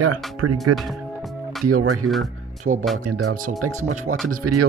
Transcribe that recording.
Yeah, pretty good deal right here, 12 bucks. And so thanks so much for watching this video.